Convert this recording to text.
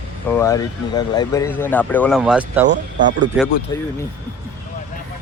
તો આ રીતની કાંઈક લાઇબ્રેરી છે ને આપણે ઓલા વાંચતા હો, પણ આપણું ભેગું થયું નહીં.